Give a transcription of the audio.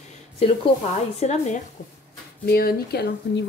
C'est le corail, c'est la mer, quoi. Mais nickel, hein, au niveau.